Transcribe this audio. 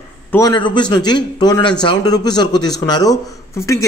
200 rupees నుంచి 270 rupees వరకు తీసుకున్నారు. 15.